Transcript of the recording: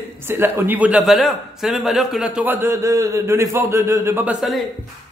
Au niveau de la valeur, c'est la même valeur que la Torah de l'effort de Baba Salé.